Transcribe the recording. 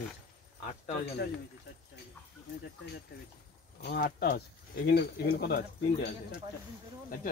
আটটা ওজন। ও, আটটা আছে। এখানে কটা আছে? তিনটে আছে। চারটে।